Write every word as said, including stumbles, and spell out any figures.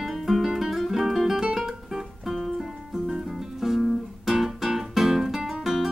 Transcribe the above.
(no speech)